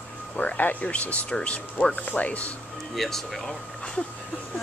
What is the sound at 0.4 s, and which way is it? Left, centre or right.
Speech, left.